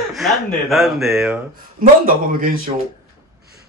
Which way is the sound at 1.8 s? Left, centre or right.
Right.